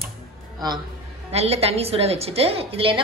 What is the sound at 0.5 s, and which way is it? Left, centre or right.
A man's voice, centre.